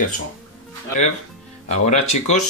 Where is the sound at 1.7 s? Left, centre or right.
Left.